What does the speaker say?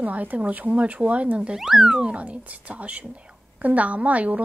아이템으로 정말 좋아했는데 단종이라니 진짜 아쉽네요. 근데 아마 이런